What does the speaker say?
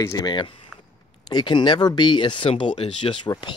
Crazy, man. It can never be as simple as just